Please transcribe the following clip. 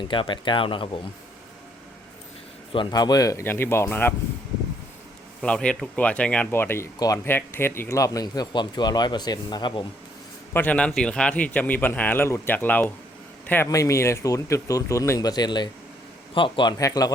1989 นะครับผม ส่วน power อย่างที่บอกนะครับ เรา test ทุกตัวใช้งานปกติก่อนแพ็ค test อีกรอบหนึ่งเพื่อความชัวร์100%นะครับผม เพราะฉะนั้นสินค้าที่จะมีปัญหาและหลุดจากเราแทบไม่มีเลย 0.001%เลย เพราะก่อนแพ็คเราก็